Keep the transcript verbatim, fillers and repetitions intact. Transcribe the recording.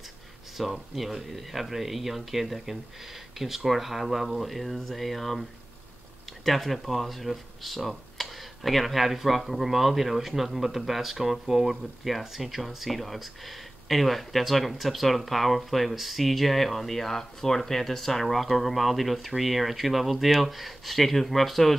So, you know, having a young kid that can, can score at a high level is a um, definite positive. So, again, I'm happy for Rocco Grimaldi, and I wish nothing but the best going forward with the uh, Saint John Sea Dogs. Anyway, that's all I got this episode of the Power Play with C J on the uh, Florida Panthers signing Rocco Grimaldi to a three-year entry-level deal. Stay tuned for more episodes.